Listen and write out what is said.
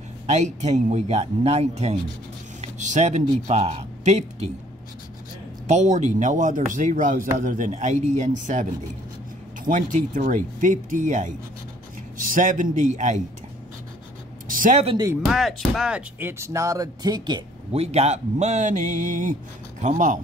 18, we got 19, 75, 50, 40, no other zeros other than 80 and 70, 23, 58, 78, 70, match, match. It's not a ticket. We got money. Come on.